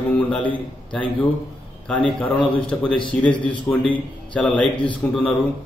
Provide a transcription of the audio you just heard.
ఉండాలి. Thank you. కానీ corona దృష్ట్యా కొద్దిగా సీరియస్ తీసుకోండి, చాలా లైట్ తీసుకుంటున్నారు.